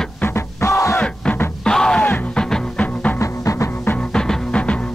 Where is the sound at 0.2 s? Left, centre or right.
Left.